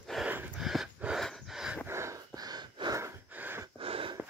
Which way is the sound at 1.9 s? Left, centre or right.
Right.